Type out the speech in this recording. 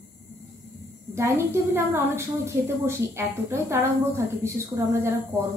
dining টেবিলে আমরা অনেক সময় খেতে বসি, এতটাই তাড়াহুড়ো থাকে, বিশেষ করে আমরা যারা কর্ম